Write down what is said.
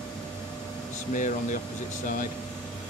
Smear on the opposite side.